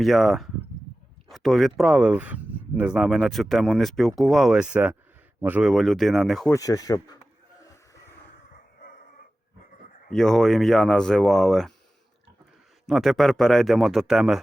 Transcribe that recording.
Ім'я, хто відправив, не знаю, ми на цю тему не спілкувалися. Можливо, людина не хоче, щоб його ім'я називали. Ну, а тепер перейдемо до теми.